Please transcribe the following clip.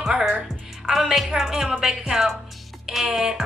Or her. I'm gonna make him a bank account, and I'm